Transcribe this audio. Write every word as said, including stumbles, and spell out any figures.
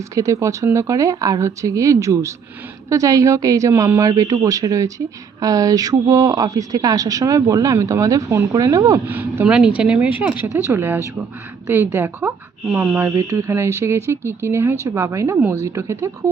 খেতে পছন্দ করে, আর হচ্ছে গিয়ে জুস। তো যাই হোক, এই যে মাম্মার বেটু বসে রয়েছি। শুভ অফিস থেকে আসার সময় বললো আমি তোমাদের ফোন করে নেব, তোমরা নিচে নেমে এসে একসাথে চলে আসবো। তো এই দেখো মাম্মার বেটু এখানে এসে গেছি। কী কিনে হয়েছে বাবাই না মজিটো খেতে খুব।